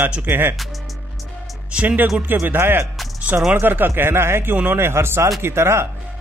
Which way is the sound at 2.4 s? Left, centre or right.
Right.